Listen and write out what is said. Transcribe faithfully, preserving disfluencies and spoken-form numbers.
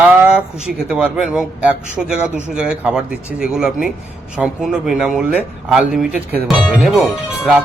খুশি খেতে পারবেন এবং একশো জায়গা দুশো জায়গায় খাবার দিচ্ছে, যেগুলো আপনি সম্পূর্ণ বিনামূল্যে আনলিমিটেড খেতে পারবেন। এবং রাত।